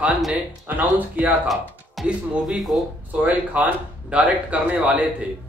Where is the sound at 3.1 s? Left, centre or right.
Centre.